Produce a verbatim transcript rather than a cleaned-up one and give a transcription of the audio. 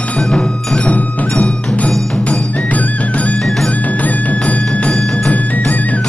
(no speech)